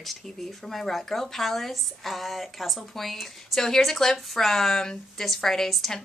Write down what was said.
TV for my Rock Girl Palace at Castlepoint. So here's a clip from this Friday's tent.